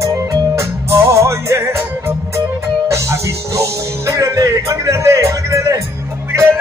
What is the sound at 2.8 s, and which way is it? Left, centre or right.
Music, right.